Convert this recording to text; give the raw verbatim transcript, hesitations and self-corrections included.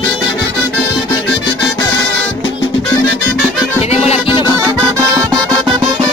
Quedémosla aquí nomás.